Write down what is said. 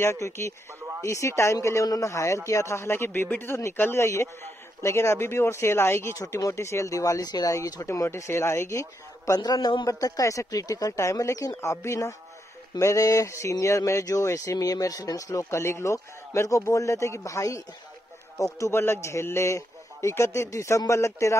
क्योंकि इसी टाइम के लिए उन्होंने हायर किया था। हालांकि बीबीटी तो निकल गई है, लेकिन अभी भी और सेल आएगी, छोटी मोटी सेल, दिवाली सेल आएगी, छोटी मोटी सेल आएगी। 15 नवंबर तक का ऐसा क्रिटिकल टाइम है। लेकिन अभी ना मेरे सीनियर, मेरे जो SME है, मेरे फ्रेंड्स लोग, कलीग लोग मेरे को बोल रहे थे कि भाई अक्टूबर लग झेल ले, 31 दिसंबर लग तेरा।